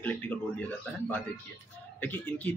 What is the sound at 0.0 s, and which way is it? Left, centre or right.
Speech, left.